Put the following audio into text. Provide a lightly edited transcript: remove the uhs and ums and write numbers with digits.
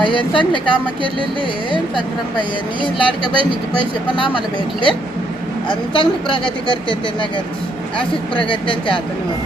यांनी चांगले कामं केलेले आहे संग्रामभाई यांनी. लाडक्या बहिणीचे पैसे पण आम्हाला भेटले आणि चांगली प्रगती करते ते नगरची. अशीच प्रगती त्यांच्या हाताने होते.